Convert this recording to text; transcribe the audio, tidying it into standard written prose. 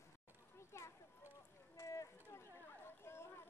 見てあそこ。ね。